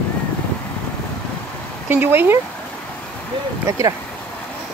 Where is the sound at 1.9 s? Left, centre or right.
Right.